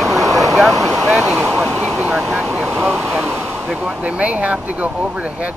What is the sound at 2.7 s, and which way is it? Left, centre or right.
Speech, centre.